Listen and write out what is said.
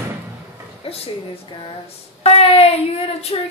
Let's see this, guys. Hey, you hit a trick.